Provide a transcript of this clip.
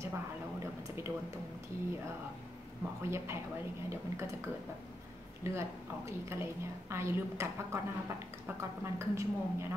ใช่ป่ะแล้วเดี๋ยวมันจะไปโดนตรงที่ หมอเขาเย็บแผลไว้อะไรเงี้ยเดี๋ยวมันก็จะเกิดแบบ เลือดออกอีกอะไรเงี้ยอย่าลืมกัดผ้าก๊อซนะคะกัดผ้าก๊อซประมาณครึ่งชั่วโมงเงี้ยเนาะ